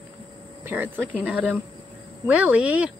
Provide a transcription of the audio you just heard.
Parrot's looking at him. Willie!